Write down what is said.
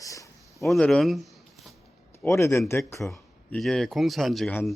오늘은 오래된 데크, 이게 공사한 지가 한